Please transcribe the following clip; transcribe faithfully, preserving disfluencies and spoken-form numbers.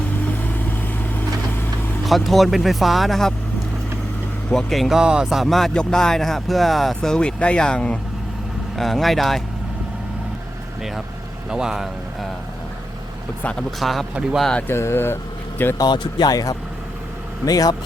Control เป็นไฟฟ้านะครับ หัวเก๋งก็สามารถยกได้นะฮะเพื่อ service ได้อย่าง อ่าง่ายดาย นี่ครับ ระหว่างอ่า ปรึกษากับลูกค้าครับพอดีว่าเจอเจอตอชุดใหญ่ครับ นี่ครับ